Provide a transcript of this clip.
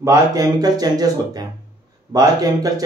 Biochemical changes होते हैं। Biochemical.